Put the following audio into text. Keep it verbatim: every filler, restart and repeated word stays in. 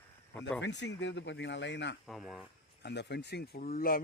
அந்த ஃபென்சிங் தெரியுது பார்த்தீங்களா லைனாக? ஆமாம். அந்த ஃபென்சிங் ஃபுல்லாக.